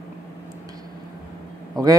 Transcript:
Oke,